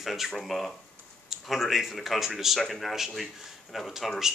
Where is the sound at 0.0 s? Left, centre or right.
Centre.